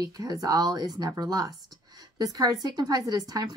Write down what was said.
Because all is never lost. This card signifies it is time for